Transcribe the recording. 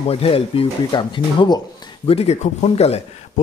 সময়তহে LP UPৰ কামখিনি হ'ব। গতিকে খুব সোনকালে।